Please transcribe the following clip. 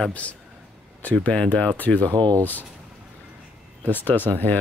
To bend out through the holes. This doesn't have.